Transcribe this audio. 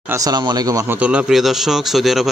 আসসালামু আলাইকুম রহমতুল্লাহ। প্রিয় দর্শক, সৌদি আরবের।